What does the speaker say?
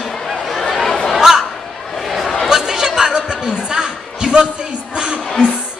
Ó, você já parou pra pensar que você está em